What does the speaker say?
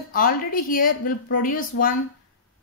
Already here will produce one.